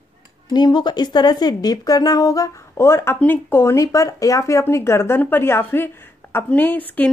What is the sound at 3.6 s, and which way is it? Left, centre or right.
A woman's voice, left.